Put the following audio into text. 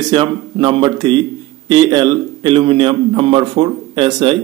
Number 3 Al aluminium, number 4 Si।